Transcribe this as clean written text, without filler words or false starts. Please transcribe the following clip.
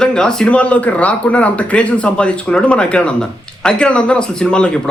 విధంగా సినిమాల్లోకి రాకుండా అంత క్రేజ్ని సంపాదించుకున్నాడు మన అకిరా నందన్. అకిరా నందన్ అసలు సినిమాల్లోకి ఎప్పుడు